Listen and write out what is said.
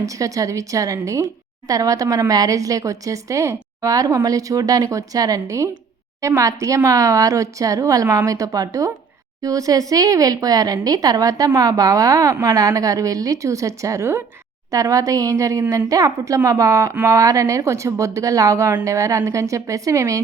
మంచిగా చదివించారండి. తర్వాత మన మ్యారేజ్ లేకి వచ్చేస్తే వారు మమ్మల్ని చూడడానికి వచ్చారండి. అంటే మా అత్తయ్య మా వారు వచ్చారు వాళ్ళ మామయ్యతో పాటు, చూసేసి వెళ్ళిపోయారండి. తర్వాత మా బావ మా నాన్నగారు వెళ్ళి చూసొచ్చారు. తర్వాత ఏం జరిగిందంటే అప్పట్లో మా వారు అనేది కొంచెం బొద్దుగా లావుగా ఉండేవారు. అందుకని చెప్పేసి మేము ఏం